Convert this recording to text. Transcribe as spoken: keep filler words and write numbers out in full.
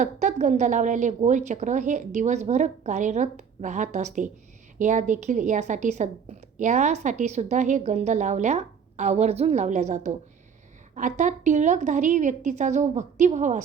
सतत गंध लावलेले गोल चक्र हे दिवसभर कार्यरत राहत असते. या देखील यासाठी सद यासाठी सुद्धा हे गंध लावल्या आवर्जून लावल्या जातो. आता टिळकधारी व्यक्तीचा जो भक्तिभाव.